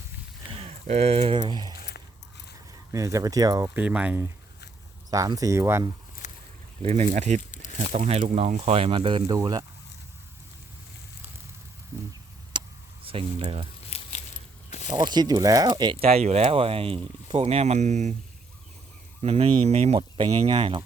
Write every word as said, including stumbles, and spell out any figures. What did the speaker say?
เออ นี่จะไปเที่ยวปีใหม่ สามสี่วัน หรือหนึ่งอาทิตย์ ต้องให้ลูกน้องคอยมาเดินดูแล้ว อืม เซ็งเลยว่ะ เราก็คิดอยู่แล้ว เอะใจอยู่แล้วว่าไอ้พวกเนี้ยมัน มันไม่ไม่หมดไปง่ายๆหรอก